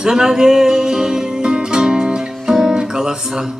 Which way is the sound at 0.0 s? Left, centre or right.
Centre.